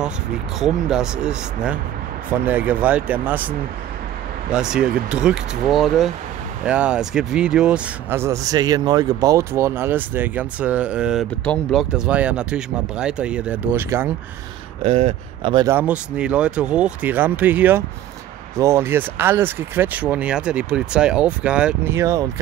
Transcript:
Wie krumm das ist, ne? Von der Gewalt der Massen, was hier gedrückt wurde. Ja, es gibt Videos, also das ist ja hier neu gebaut worden alles, der ganze Betonblock, das war ja natürlich mal breiter hier, der Durchgang. Aber da mussten die Leute hoch, die Rampe hier. So, und hier ist alles gequetscht worden. Hier hat ja die Polizei aufgehalten hier und